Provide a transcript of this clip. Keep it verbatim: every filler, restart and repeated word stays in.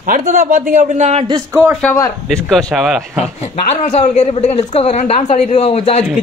அடுத்ததா பாத்தீங்க அப்படின்னா disco shower. Disco shower. Normal shower கேள்விப்பட்டிருக்கேன், disco shower dance ஆடிட்டு இருக்கோம் மச்சான்.